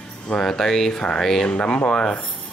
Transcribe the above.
Và tay phải nắm hoa.